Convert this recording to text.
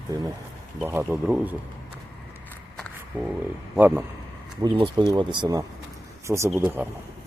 Дитини багато друзів, школи. Ладно, будемо сподіватися на що все буде гарно.